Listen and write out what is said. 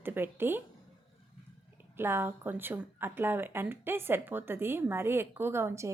పెట్టి ఇట్లా కొంచెం అట్లా అంటే సరిపోతుంది, మరీ ఎక్కువగా ఉంచే.